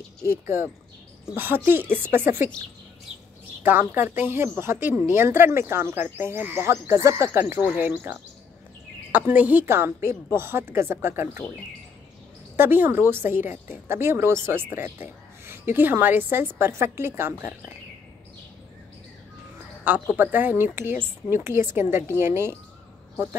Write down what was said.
एक बहुत ही स्पेसिफिक काम करते हैं, बहुत ही नियंत्रण में काम करते हैं, बहुत गज़ब का कंट्रोल है इनका, अपने ही काम पे बहुत गज़ब का कंट्रोल है। तभी हम रोज़ सही रहते हैं, तभी हम रोज़ स्वस्थ रहते हैं, क्योंकि हमारे सेल्स परफेक्टली काम कर रहे हैं। आपको पता है न्यूक्लियस के अंदर डीएनए होता।